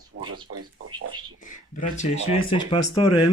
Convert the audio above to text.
Służy swojej społeczności. Bracie, jeśli jesteś pastorem,